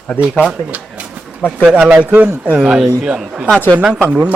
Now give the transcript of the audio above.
สวัสดีครับ มันเกิดอะไรขึ้นเอ่ย เครื่องขึ้น เชิญนั่งฝั่งนู้น.